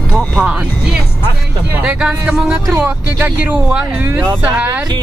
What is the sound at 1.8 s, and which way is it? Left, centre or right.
Speech, centre.